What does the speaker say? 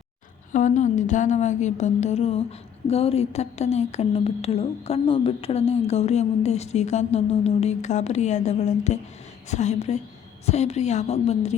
ಅವನು ನಿಧಾನವಾಗಿ ಬಂದರೂ ಗೌರಿ ಥಟ್ಟನೆ ಕಣ್ಣು ಬಿಟ್ಟಳು. ಕಣ್ಣು ಬಿಟ್ಟೊಡನೆ ಗೌರಿಯ ಮುಂದೆ ಶ್ರೀಕಾಂತ್ನನ್ನು ನೋಡಿ ಗಾಬರಿಯಾದವಳಂತೆ, "ಸಾಹೇಬ್ರೇ, ಸಾಹೇಬ್ರೇ, ಯಾವಾಗ ಬಂದ್ರಿ?